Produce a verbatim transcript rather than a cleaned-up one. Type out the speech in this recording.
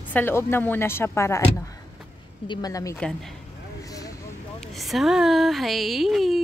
Sa loob na muna siya para ano, hindi malamigan. So, hey!